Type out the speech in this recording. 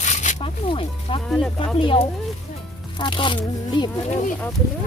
ฟักหน่อยฟักเลียว ถ้าต้นรีบ เอาไปเลย